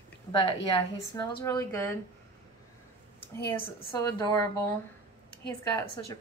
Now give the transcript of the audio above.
But yeah, he smells really good. He is so adorable. He's got such a